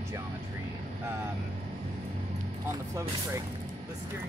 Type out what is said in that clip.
Geometry. On the Floattrike, the steering